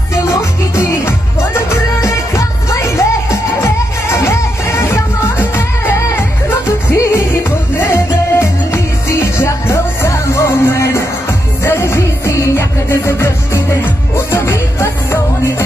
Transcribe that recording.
Целувки ти, по-добре не казвай не, не, не, само не. Каквото ти по тебе, ти си чакал само мен. Зарежи си някъде задръжките, остави фасоните.